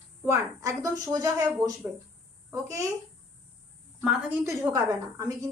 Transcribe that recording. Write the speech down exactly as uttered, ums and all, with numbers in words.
One. একদম সোজা হয়ে বসবে, ওকে? মাথা কিন্তু ঝোঁকাবে না। আমি কিন্তু।